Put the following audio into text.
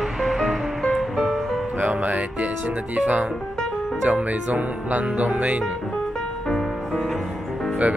我要买点心的地方叫美宗兰多美努，外边。